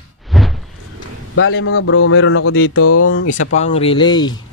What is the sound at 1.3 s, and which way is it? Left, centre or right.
Speech, left.